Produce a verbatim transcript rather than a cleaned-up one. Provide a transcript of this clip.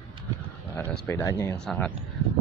Ada sepedanya yang sangat.